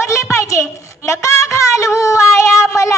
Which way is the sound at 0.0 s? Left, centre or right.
Left.